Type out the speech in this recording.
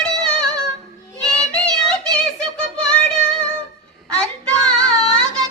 ఏమియో తీసుకుపోడు అంతా.